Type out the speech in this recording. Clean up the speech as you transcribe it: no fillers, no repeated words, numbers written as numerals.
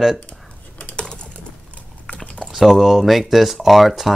So we'll make this r times.